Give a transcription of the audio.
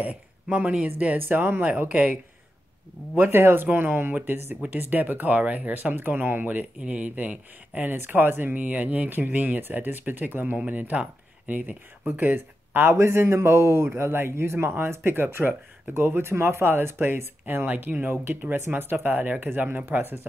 My money is dead. So I'm like, okay, what the hell's going on with this debit card right here? Something's going on with it and anything. And it's causing me an inconvenience at this particular moment in time. Anything. Because I was in the mode of like using my aunt's pickup truck to go over to my father's place and like, you know, get the rest of my stuff out of there because I'm in the process.